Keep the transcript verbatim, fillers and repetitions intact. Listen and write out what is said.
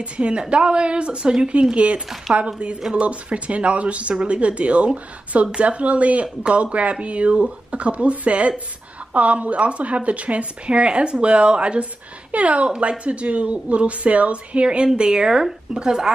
ten dollars, so you can get five of these envelopes for ten dollars, which is a really good deal. So definitely go grab you a couple sets. Um, we also have the transparent as well. I just, you know, like to do little sales here and there because I